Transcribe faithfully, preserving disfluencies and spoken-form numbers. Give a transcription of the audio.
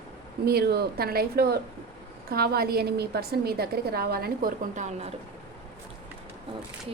మీరు తన లైఫ్లో కావాలి అని, మీ పర్సన్ మీ దగ్గరికి రావాలని కోరుకుంటా ఉన్నారు. ఓకే.